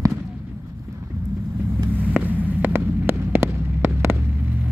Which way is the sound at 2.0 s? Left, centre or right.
Right.